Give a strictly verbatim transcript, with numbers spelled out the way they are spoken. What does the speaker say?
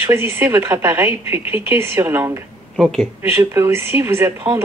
Choisissez votre appareil puis cliquez sur langue. Ok. Je peux aussi vous apprendre.